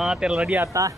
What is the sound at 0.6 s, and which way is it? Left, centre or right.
Speech, right.